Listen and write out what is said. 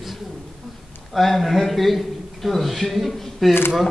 I am happy to see people.